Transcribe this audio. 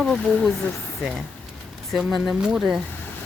Слава Богу за все. Це в мене море.